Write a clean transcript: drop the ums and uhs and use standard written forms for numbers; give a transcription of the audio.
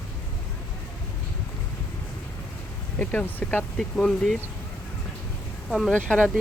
এটা হচ্ছে কার্তিক মন্দির। আমরা সারাদিন।